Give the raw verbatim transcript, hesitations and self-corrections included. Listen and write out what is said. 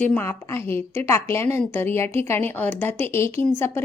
जे माप आहे ते टाकल्यानंतर या ठिकाणी अर्धा ते एक इंचापर्यंत.